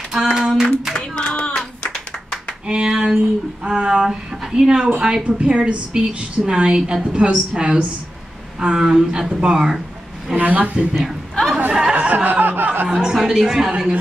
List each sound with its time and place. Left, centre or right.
0.1 s singing: centre
0.9 s a sound: centre
2.6 s a woman's voice: centre
3.9 s a woman's voice: centre
10.3 s speech: right
10.6 s speech: right
11.0 s a man's voice: centre
11.9 s music: right
12.3 s music: right
12.9 s a woman's voice: centre